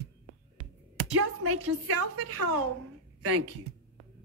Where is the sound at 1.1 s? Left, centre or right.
Right.